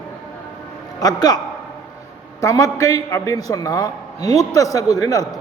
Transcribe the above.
அக்கா. தமக்கை அப்படின்னு சொன்னா மூத்த சகோதரின்னு அர்த்தம்.